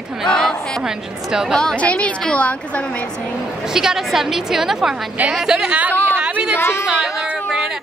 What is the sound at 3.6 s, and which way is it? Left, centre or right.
A woman's voice, centre.